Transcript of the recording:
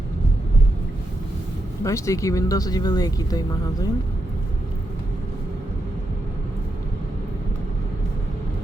Бачите, який він досить великий той магазин.